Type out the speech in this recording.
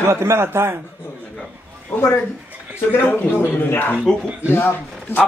Tunatembea na time. Uko ready? Sogea huku kidogo. Huku. Yeah, hapo.